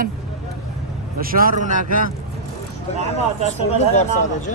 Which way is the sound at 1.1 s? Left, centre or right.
Right.